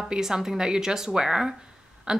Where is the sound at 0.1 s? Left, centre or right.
Centre.